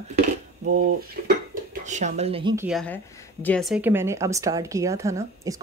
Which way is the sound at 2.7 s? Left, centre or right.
Centre.